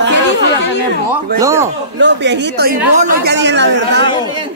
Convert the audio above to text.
No. Los viejitos y bolos ya dije la verdad.